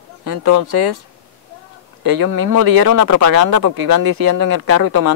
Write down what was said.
Entonces, ellos mismos dieron la propaganda porque iban diciendo en el carro y tomando.